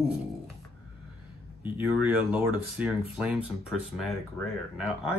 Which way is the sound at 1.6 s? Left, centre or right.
Centre.